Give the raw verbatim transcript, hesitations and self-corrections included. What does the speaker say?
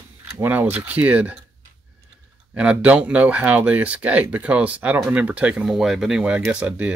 when I was a kid, and I don't know how they escaped because I don't remember taking them away. But anyway, I guess I did.